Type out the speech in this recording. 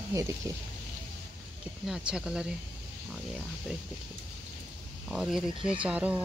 ये देखिए कितना अच्छा कलर है। और ये यहाँ पर देखिए, और ये देखिए चारों।